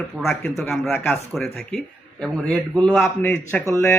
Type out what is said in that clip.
Product কিন্তু আমরা কাজ করে থাকি এবং রেটগুলো আপনি ইচ্ছা করলে।